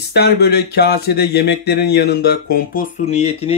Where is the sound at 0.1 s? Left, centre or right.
Left.